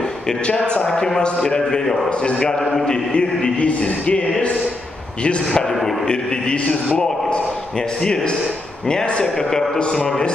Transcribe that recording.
Ir čia atsakymas yra dvejopas. Jis gali būti ir didysis gėris, jis gali būti ir didysis blogis, nes jis neseka kartu su mumis.